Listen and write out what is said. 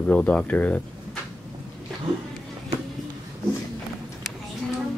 Real doctor.